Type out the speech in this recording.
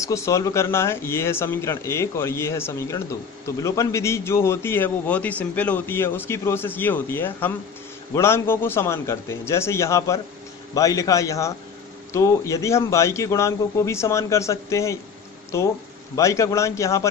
इसको सॉल्व करना है। ये है समीकरण 1 और ये है समीकरण 2। तो विलोपन विधि जो होती है वो बहुत ही सिंपल होती है। उसकी प्रोसेस ये होती है, हम गुणांकों को समान करते हैं। जैसे यहाँ पर y लिखा है यहाँ, तो यदि हम y के गुणांकों को भी समान कर सकते हैं तो y का गुणांक यहाँ पर।